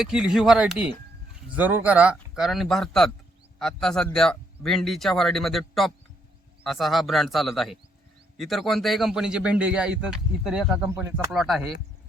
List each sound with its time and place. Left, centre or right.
0.0 s a man's voice: centre